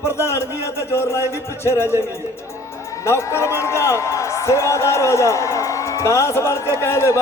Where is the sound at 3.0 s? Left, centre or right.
Left.